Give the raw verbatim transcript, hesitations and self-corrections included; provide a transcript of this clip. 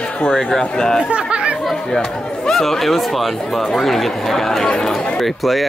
Choreographed that. Yeah. So it was fun, but we're gonna get the heck out of here now. Great play.